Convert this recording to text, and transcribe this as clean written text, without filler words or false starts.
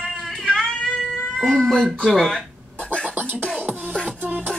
Oh my God.